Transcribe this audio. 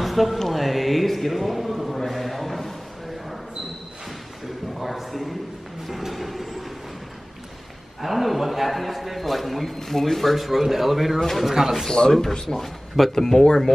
The place. Get a little look around. Very artsy. Super artsy. I don't know what happened yesterday, but like when we first rode the elevator up, it was kind of slow. Super small. But the more and more